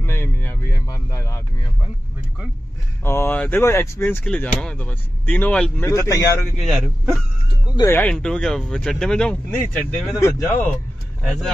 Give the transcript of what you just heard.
नहीं नहीं, अभी ईमानदार आदमी अपन बिल्कुल। और देखो एक्सपीरियंस के लिए जा रहा हूँ मैं तो बस। तीनों वाले मैं तो तैयार होके क्यों जा रहे हो? तो यार इंटरव्यू क्या चड्डे में जाऊँ? नहीं चड्डे में तो मत जाओ ऐसे।